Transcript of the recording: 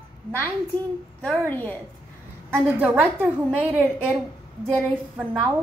1930th. And the director who made it, it did a phenomenal.